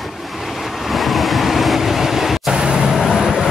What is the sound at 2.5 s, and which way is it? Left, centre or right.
Vehicle, right.